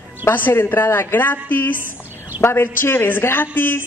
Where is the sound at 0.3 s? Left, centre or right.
Left.